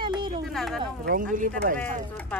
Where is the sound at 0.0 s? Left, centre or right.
Centre.